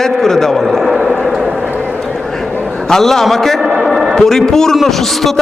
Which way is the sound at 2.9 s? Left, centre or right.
Centre.